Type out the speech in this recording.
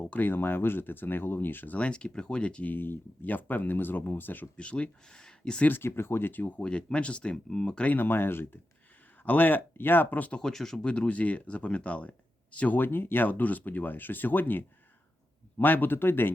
Україна має вижити, це найголовніше. Зеленський приходять, і я впевнений, ми зробимо все, щоб пішли. І Сирські приходять і уходять. Менше з тим, країна має жити. Але я просто хочу, щоб ви, друзі, запам'ятали. Сьогодні, я от дуже сподіваюся, що сьогодні має бути той день,